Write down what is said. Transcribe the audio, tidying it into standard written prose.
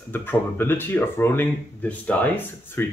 The probability of rolling this dice 3